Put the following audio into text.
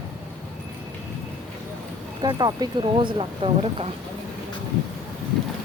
का टॉपिक रोज लागतो बरं का.